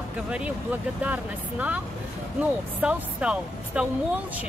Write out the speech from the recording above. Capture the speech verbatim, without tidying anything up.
Говорил благодарность нам, ну, зал встал, встал молча.